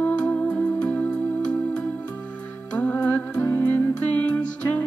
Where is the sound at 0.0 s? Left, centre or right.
Centre.